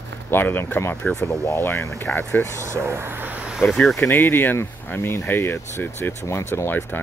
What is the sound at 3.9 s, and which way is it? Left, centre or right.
Speech, left.